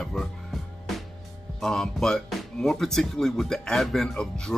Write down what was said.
But more particularly with the advent of